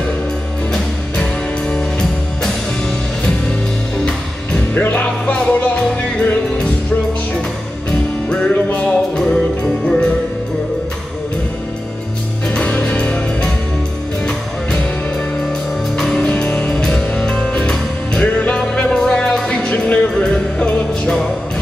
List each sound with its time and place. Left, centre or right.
1.1 s music: centre
4.7 s music: left
8.3 s music: centre
12.4 s music: centre
16.2 s music: centre